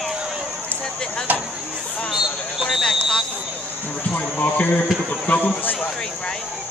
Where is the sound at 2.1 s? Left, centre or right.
Centre.